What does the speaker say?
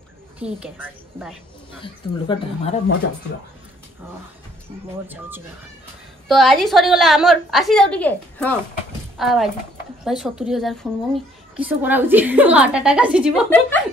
ଠିକ୍ ହେ, ବାଏ। तुम लोग का ड्रामा रे, मजा ଆସୁଥିଲା। ହଁ, ମୋର ଯାଉଛି। ତ ଆଜି ସରିଗଲା ଆମର। ଆସିଯାଉ ଟିକେ। ହଁ, ଆ ଭାଇ, ଭାଇ, 70,000 ଫୋନ୍ ମମି କିସ କରାହଉଛି, ହାର୍ଟ ଆଟାକ୍ ଆସିଯିବ।